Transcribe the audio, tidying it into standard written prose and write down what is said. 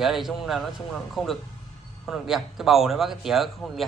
Thì chung là nói chung là cũng không được đẹp, cái bầu đấy bác, cái tỉa không được đẹp.